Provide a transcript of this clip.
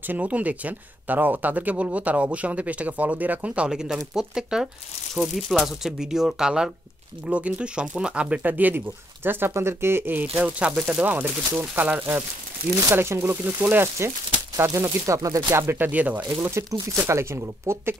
হচ্ছে নতুন দেখছেন তাদেরকে বলবো তারা অবশ্যই আমাদের পেজটাকে ফলো দিয়ে রাখুন, তাহলে কিন্তু আমি প্রত্যেকটার ছবি প্লাস হচ্ছে ভিডিওর কালারগুলো কিন্তু সম্পূর্ণ আপডেটটা দিয়ে দিব। জাস্ট আপনাদেরকে এইটা হচ্ছে আপডেটটা দেওয়া। আমাদের কিন্তু কালার ইউনিক কালেকশনগুলো কিন্তু চলে আসছে, তার জন্য কিন্তু আপনাদেরকে আপডেটটা দিয়ে দেওয়া। এগুলো হচ্ছে টু পিসের কালেকশনগুলো, প্রত্যেকটা।